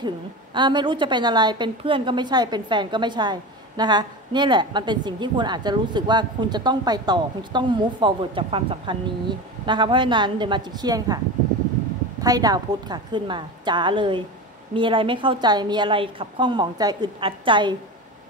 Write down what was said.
ถึงไม่รู้จะเป็นอะไรเป็นเพื่อนก็ไม่ใช่เป็นแฟนก็ไม่ใช่นะคะนี่แหละมันเป็นสิ่งที่คุณอาจจะรู้สึกว่าคุณจะต้องไปต่อ คุณจะต้อง move forward จากความสัมพันธ์นี้นะคะ เพราะฉะนั้น The Magician ค่ะ ไพ่ดาวพุธค่ะขึ้นมาจ๋าเลย มีอะไรไม่เข้าใจมีอะไรขับข้องหมองใจอึดอัดใจ